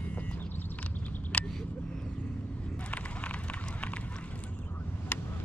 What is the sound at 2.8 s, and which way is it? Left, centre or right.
Run, left.